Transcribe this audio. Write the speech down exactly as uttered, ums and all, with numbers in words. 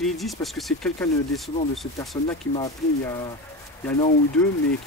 Existe parce que c'est quelqu'un de descendant de cette personne-là qui m'a appelé il y a, il y a un an ou deux, mais.